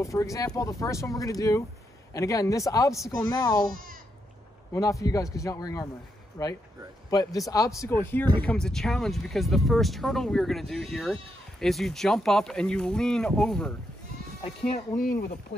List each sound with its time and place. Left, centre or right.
0.0 s speech: centre
3.7 s speech: right
4.7 s speech: centre
15.0 s speech: left